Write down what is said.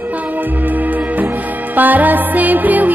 Para sempre eu.